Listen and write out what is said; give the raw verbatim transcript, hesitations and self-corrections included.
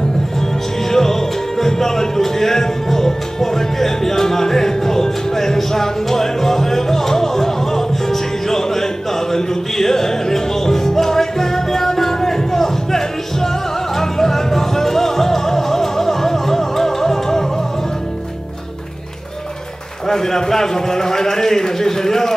Si yo no estaba en tu tiempo, ¿por qué me amanezco pensando en los dos? Si yo no estaba en tu tiempo, ¿por qué me amanezco pensando en los dos? Fuerte el aplauso para los bailarines, sí señor.